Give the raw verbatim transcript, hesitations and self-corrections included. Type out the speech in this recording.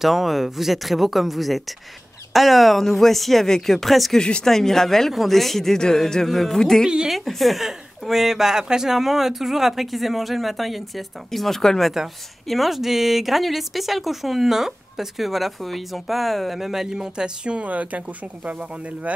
Temps, euh, vous êtes très beau comme vous êtes. Alors, nous voici avec presque Justin et Mirabelle qui ont décidé de, de me bouder. Oui, bah après, généralement, toujours après qu'ils aient mangé le matin, il y a une sieste. Hein. Ils mangent quoi le matin? Ils mangent des granulés spécial cochon nain, parce que voilà, faut, ils n'ont pas la même alimentation qu'un cochon qu'on peut avoir en élevage.